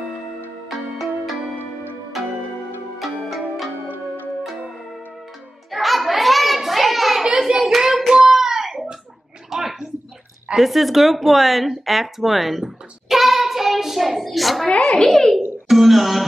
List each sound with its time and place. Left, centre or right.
0.7 s music: centre
3.0 s music: centre
5.7 s a sound: centre
7.3 s hands: centre
9.5 s a sound: centre
10.5 s a child's voice: centre
15.7 s throat clearing: centre